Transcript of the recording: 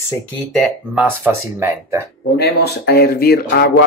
Se quite más fácilmente. Ponemos a hervir agua.